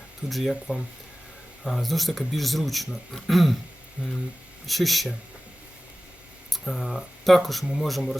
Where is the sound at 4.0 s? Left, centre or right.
Right.